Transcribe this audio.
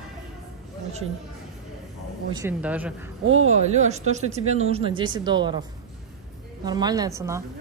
Очень, очень даже. О, Лёш, то, что тебе нужно, 10 долларов. Нормальная цена.